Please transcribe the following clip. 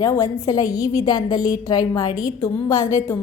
ಒಂದ್ಸಲ ಈ ವಿಧಾನದಲ್ಲಿ ಟ್ರೈ ಮಾಡಿ, ತುಂಬ ಅಂದರೆ ತುಂಬ.